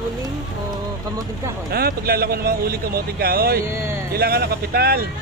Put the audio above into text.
Uling o kamuting kahoy. Ah, paglalako ng mga uling kamoting kahoy. Yes. Kailangan ng kapital.